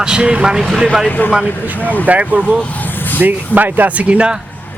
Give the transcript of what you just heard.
পাশে মানিকটুলির বাড়ি, তো মানিকটুলির সঙ্গে আমি দেখা করবো, বাড়িতে আছে কিনা।